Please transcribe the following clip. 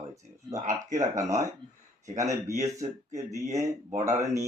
হয়েছে। শুধু আটকে রাখা নয়, সেখানে বিএসএফকে দিয়ে বর্ডারে নিয়ে।